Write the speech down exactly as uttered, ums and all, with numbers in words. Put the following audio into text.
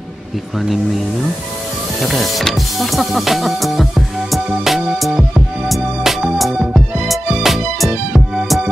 Di qua nemmeno. È aperto.